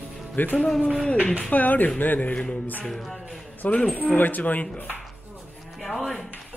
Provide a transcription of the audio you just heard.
ベトナムいっぱいあるよね、ネイルのお店。それでもここが一番いいんだ。 Béo ơi.